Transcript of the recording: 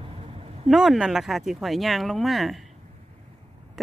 โน่นนั่นล่ะค่ะ ที่ข่อยย่างลงมา